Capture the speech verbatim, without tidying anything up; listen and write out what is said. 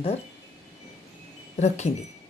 अंदर रखेंगे।